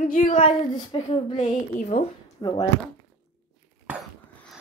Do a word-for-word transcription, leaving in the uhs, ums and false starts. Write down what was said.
You guys are despicably evil, but whatever.